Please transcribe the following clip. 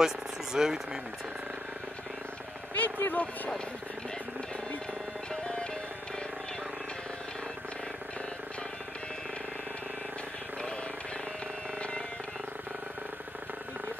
ეს სულ ზევით მიმიწევს. მიდი ლოფშა, მიდი, მიდი, მიდი, მიდი. მიდი.